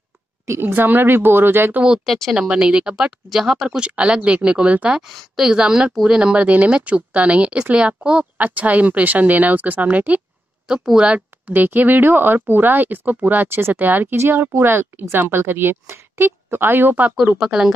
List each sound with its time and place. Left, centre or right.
0.5 s a woman's voice: right
2.0 s speech: centre
2.3 s speech: centre; by 14.0 s right
14.1 s a woman's voice: right
17.4 s speech: centre